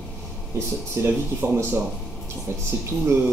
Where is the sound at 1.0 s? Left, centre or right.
Right.